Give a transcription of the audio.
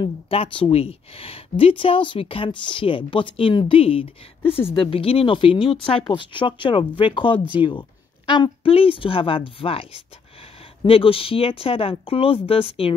That way. Details we can't share, but indeed, this is the beginning of a new type of structure of record deal. I'm pleased to have advised, negotiated and closed this in.